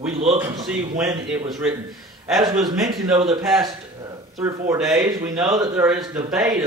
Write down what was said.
We look and see when it was written. As was mentioned over the past 3 or 4 days, we know that there is debate.